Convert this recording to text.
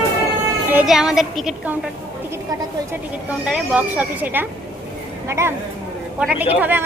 এই যে আমাদের ticket counter, ticket কাটা চলছে টিকিট কাউন্টারে, বক্স অফিস এটা। ম্যাডাম, কটা টিকিট হবে?